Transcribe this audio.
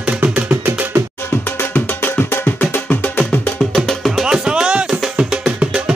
शाबाश शाबाश।